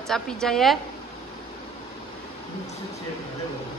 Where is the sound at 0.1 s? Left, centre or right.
Centre.